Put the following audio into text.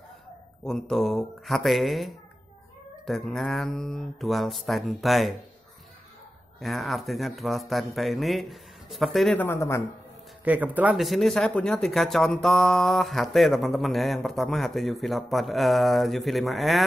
untuk HT dengan dual standby. Ya, artinya dual standby ini seperti ini teman-teman. Oke, kebetulan di sini saya punya tiga contoh HT teman-teman ya. Yang pertama HT UV5R,